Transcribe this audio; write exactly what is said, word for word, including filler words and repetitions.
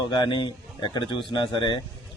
కానీ ఎక్కడ చూసినా సరే.